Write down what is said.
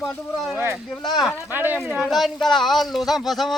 દેવલા. મારે એમ. દેવલા ની તારા આ લોથામાં ફસામાં.